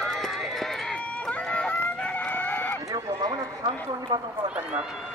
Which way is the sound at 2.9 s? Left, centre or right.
Right.